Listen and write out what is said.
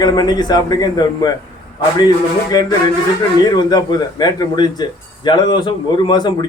கிழமை அன்னைக்கு சாப்பிடுங்க. இந்த அப்படி இந்த மூக்கிலேருந்து 2 சொட்டு நீர் வந்தால் போதும், மேட்ரு முடிஞ்சிச்சு. ஜலதோஷம் ஒரு மாதம் பிடிக்கும்.